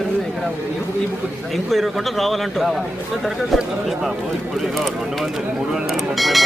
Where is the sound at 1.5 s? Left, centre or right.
Centre.